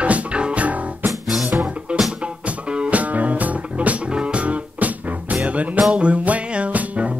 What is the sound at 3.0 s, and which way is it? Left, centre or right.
Music, right.